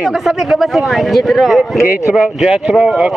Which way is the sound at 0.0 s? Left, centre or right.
Centre.